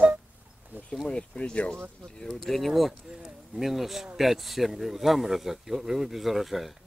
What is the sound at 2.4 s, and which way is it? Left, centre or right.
Speech, centre.